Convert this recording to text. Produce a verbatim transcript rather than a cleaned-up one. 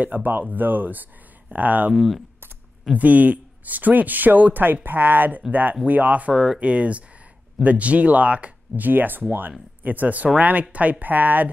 About those. Um, the street show type pad that we offer is the G-Lock G S one. It's a ceramic type pad.